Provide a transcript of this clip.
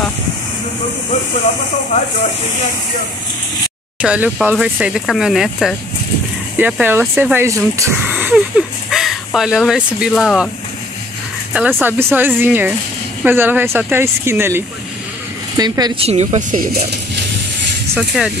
Foi lá passar o rádio, eu achei aqui, ó. Olha, o Paulo vai sair da caminhoneta e a Pérola, você vai junto. Olha, ela vai subir lá, ó. Ela sobe sozinha, mas ela vai só até a esquina ali. Bem pertinho o passeio dela. Só até ali.